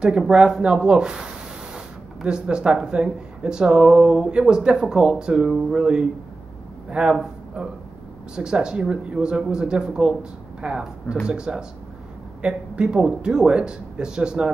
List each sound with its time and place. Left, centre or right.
0.3 s a man's voice: centre